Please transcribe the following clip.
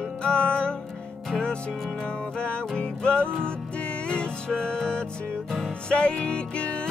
On, 'cause you know that we both deserve to say.